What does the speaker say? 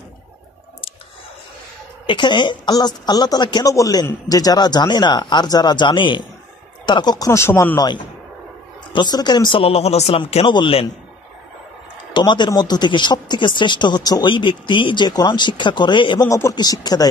এখানে আল্লাহ তাআলা কেন বললেন যে যারা জানে না আর যারা জানে তারা কখনো সমান নয়? রাসূল করিম সাল্লাল্লাহু আলাইহি ওয়াসাল্লাম কেন বললেন তোমাদের মধ্য থেকে সবথেকে শ্রেষ্ঠ হচ্ছে ওই ব্যক্তি যে কোরআন শিক্ষা করে এবং অপরকে শিক্ষা দেয়?